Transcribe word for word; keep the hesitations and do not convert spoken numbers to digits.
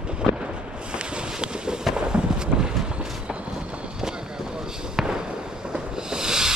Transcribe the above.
(no speech)